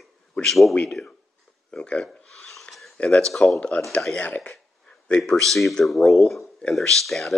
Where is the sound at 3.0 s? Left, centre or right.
Centre.